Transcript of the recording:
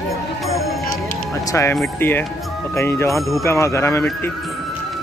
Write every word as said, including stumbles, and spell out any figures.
अच्छा है, मिट्टी है, और कहीं जहाँ धूप है वहाँ गर्म है मिट्टी।